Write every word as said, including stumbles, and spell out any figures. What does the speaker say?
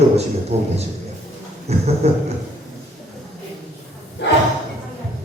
들어보시면 도움 되실 거예요.